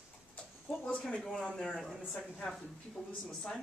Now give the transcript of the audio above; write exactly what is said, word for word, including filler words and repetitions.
What was kind of going on there in the second half? Did people lose some assignments?